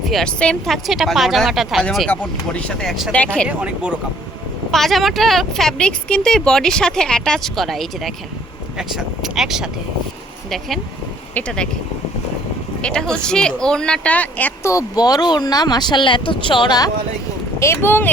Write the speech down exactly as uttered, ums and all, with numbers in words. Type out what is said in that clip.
Same থাকছে, এটা পাজামাটা থাকছে। পাজামার কাপড় বডির সাথে একসাথে দেখেন। থাকে, অনেক বড় কাপড়। পাজামাটা ফ্যাব্রিক্স কিন্তু এই বডির সাথে অ্যাটাচ করা, এই যে দেখেন। একসাথে। একসাথে দেখেন, এটা দেখেন, এটা হচ্ছে কত সুন্দর। ওড়নাটা, এত বড় ওড়না মাশাআল্লাহ, এত চড়া এবং।